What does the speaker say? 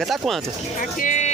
Tá quanto? Aqui.